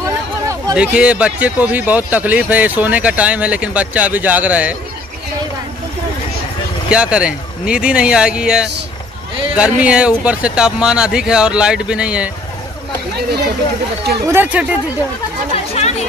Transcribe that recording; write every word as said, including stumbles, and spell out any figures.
देखिए बच्चे को भी बहुत तकलीफ है, सोने का टाइम है लेकिन बच्चा अभी जाग रहा है। क्या करें, नींद ही नहीं आएगी है, गर्मी है, ऊपर से तापमान अधिक है और लाइट भी नहीं है। उधर छोटे छोटे।